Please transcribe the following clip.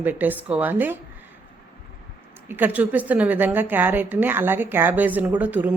పెట్టేసుకోవాలి. ఇక్కడ చూపిస్తున్న విధంగా క్యారెట్ని అలాగే క్యాబేజీని కూడా తురుము.